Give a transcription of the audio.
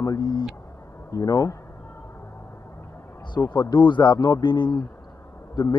You know. So for those that have not been in the